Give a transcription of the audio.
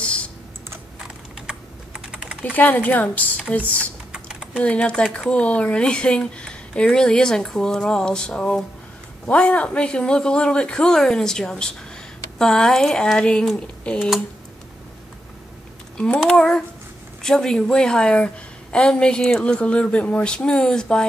He kind of jumps. It's really not that cool or anything. It really isn't cool at all, so why not make him look a little bit cooler in his jumps by adding a more jumping way higher and making it look a little bit more smooth by